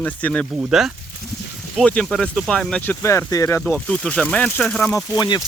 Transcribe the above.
Не буде. Потім переступаємо на четвертий рядок, тут уже менше грамофонів.